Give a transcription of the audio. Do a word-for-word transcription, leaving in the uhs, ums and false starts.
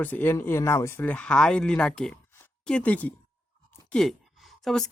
N A না বসে, তাহলে হাই লিনা কে, কেতে কি কে সাপোজ।